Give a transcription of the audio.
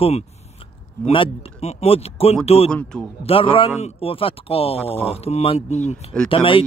مذ كنت ذرا وفتقا، ثم انتميت.